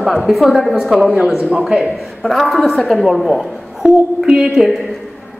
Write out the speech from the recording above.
Before that it was colonialism, okay. But after the Second World War, who created